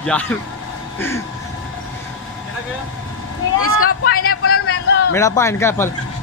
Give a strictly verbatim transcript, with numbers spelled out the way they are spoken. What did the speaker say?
यार। इसका पाइनएप्पल और मैंगो। मेरा पाइन का एप्पल।